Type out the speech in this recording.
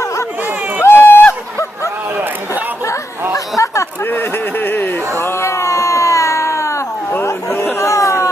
Yay! Yeah. Oh no!